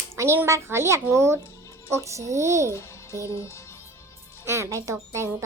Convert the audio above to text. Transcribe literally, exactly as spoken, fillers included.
วันนี้บาขอเรียกงูโอเค เป็น อ่า ไปตกแต่ง